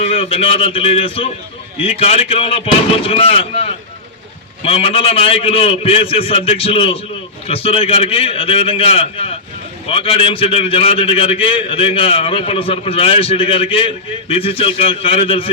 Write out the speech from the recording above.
ధన్యవాదాలు తెలియజేస్తూ ఈ కార్యక్రమంలో పాల్పంచుకున్న మా మండల నాయకులు పిఎస్ఎస్ అధ్యక్షులు కస్తూరయ్య గారికి, అదేవిధంగా వాకాడు ఎంసీ జనార్దన్ రెడ్డి గారికి, అదేవిధంగా ఆరోపణ సర్పంచ్ రాజేష్ రెడ్డి గారికి, బీసీసీఎల్ కార్యదర్శి.